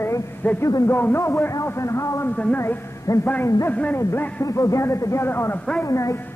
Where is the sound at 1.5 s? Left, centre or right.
Left.